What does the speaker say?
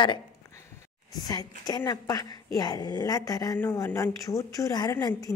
ಸಜ್ಜನಪ್ಪ, ಎಲ್ಲ ಥರನೂ ಒಂದೊಂದು ಚೂರು ಚೂರಾರು ನಾನು.